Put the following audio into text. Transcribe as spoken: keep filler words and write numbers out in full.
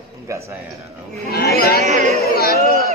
Enggak, sayang.